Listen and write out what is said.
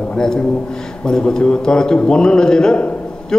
भनेको थियौँ, भनेको थियो। तर त्यो बन्न नदिएर त्यो।